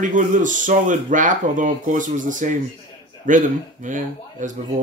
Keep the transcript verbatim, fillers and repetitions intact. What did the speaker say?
Pretty good little solid rap, although of course it was the same rhythm, yeah, as before.